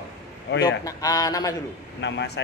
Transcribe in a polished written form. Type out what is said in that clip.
Untuk Oh iya. Nama dulu. Nama saya.